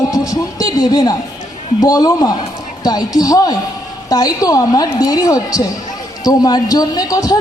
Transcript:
গল্প শুনতে দেবে না। বলো মা, তাই কি হয়? তাই তো আমার দেরি হচ্ছে। তোমার জন্যে কথা।